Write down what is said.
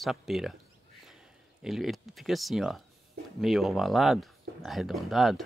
Sapeira. Ele fica assim, ó, meio ovalado, arredondado.